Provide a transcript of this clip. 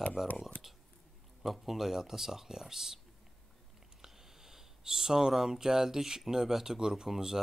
Xəbər olurdu. Bax, bunu da yadda saxlayarsınız. Sonra gəldik növbəti qrupumuza.